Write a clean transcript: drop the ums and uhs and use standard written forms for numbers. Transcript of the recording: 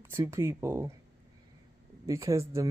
to people because the